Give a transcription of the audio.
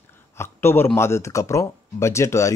October மாதத்துக்கு அப்புறம் budget.